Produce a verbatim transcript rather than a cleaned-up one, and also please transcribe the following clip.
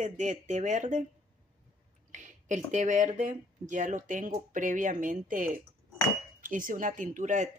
De té verde. El té verde ya lo tengo previamente, hice una tintura de